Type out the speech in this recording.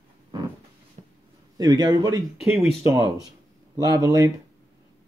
There we go, everybody. Kiwi Styles lava lamp.